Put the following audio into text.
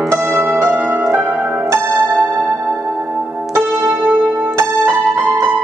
(no speech)